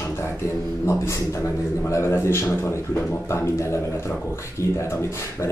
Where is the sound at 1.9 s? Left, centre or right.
Left.